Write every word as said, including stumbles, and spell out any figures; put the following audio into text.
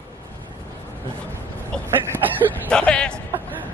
Dumbass!